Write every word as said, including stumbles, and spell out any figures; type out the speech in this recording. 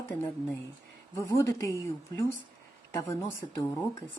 Над нею, виводити її у плюс та виносити уроки з.